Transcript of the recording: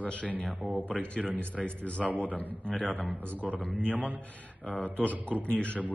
Соглашение о проектировании и строительстве завода рядом с городом Неман. Тоже крупнейшее будет.